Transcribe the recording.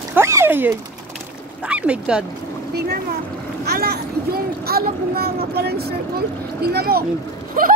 Ay, ay, ay. Ay, my God. Tingnan mo. Ala, yung ala bunganga pa rin circle. Tingnan mo.